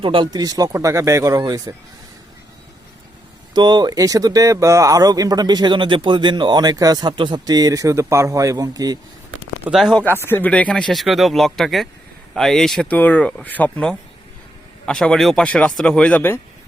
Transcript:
Total 30 লক্ষ টাকা ব্যয় করা হয়েছে। তো এই সেতুতে আরো ইম্পর্টেন্ট বিষয় জন্য যে প্রতিদিন অনেক ছাত্রছাত্রী এর সেতুতে পার হয় এবং কি। তো যাই হোক, আজকের ভিডিও এখানে শেষ করে দেবো ব্লগটাকে। এই সেতুর স্বপ্ন আশা করি ও পাশের রাস্তাটা হয়ে যাবে।